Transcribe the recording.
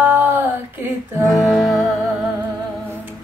Kita.